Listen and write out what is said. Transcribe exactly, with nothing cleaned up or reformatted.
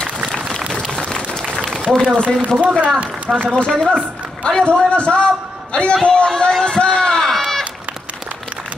大きなご声援に心から感謝申し上げます。ありがとうございました。ありがとうございました。